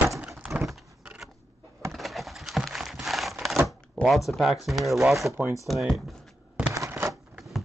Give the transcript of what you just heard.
Lots of packs in here, lots of points tonight.